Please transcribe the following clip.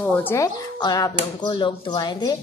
हो जाए और आप लोगों को लोग दुआएं दें।